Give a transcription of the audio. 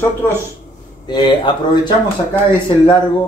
Nosotros aprovechamos acá es el largo.